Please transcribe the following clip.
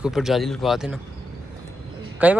ऊपर जाली लगवा देना। कहीं।